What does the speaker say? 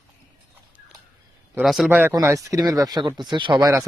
তো রাসেল ভাই এখন আইসক্রিমের ব্যবসা করতেছে, সবাই রাসেল।